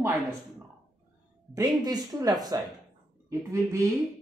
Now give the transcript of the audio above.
Minus 2 now. Bring this to left side. It will be